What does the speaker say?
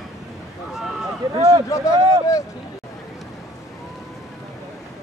Christian, drop back a little bit.